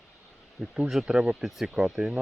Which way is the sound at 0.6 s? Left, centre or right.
Centre.